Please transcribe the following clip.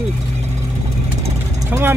성함.